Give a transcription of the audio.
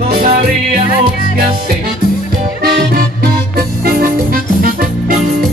No sabríamos qué hacer.